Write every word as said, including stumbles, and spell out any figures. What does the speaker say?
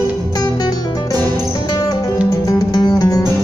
(no speech)